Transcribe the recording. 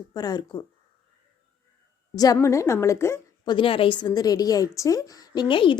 சூப்பராக இருக்கும். ஜம்முன்னு நம்மளுக்கு புதினா ரைஸ் வந்து ரெடி ஆயிடுச்சு. நீங்கள் இது.